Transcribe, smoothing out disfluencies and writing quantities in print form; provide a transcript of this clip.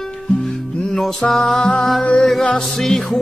No salgas, hijo.